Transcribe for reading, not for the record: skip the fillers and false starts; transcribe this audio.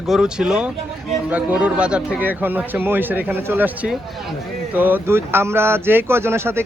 গরু ছিল, আমরা গরুর বাজার থেকে এখন হচ্ছে মহিষের এখানে চলে আসছি। তো আমরা যে কয়জনের সাথে।